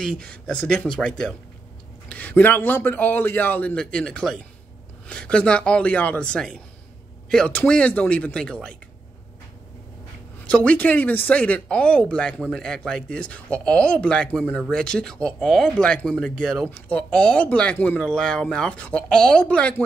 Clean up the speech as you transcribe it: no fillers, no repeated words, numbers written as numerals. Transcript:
See, that's the difference right there. We're not lumping all of y'all in the clay, because not all of y'all are the same. Hell, twins don't even think alike. So we can't even say that all black women act like this, or all black women are wretched, or all black women are ghetto, or all black women are loudmouth, or all black women.